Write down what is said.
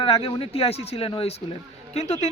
আগে উনি টিআইসি ছিলেন ওই স্কুলের, কিন্তু তিনি।